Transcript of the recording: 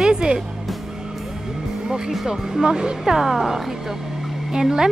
Is it? Mojito. Mojito. Mojito. And lemon.